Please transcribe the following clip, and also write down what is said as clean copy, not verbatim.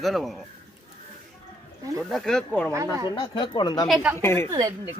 கேளுங்க. சொன்னா கேட்கணும், அண்ணா சொன்னா கேட்கணும் தம்பி.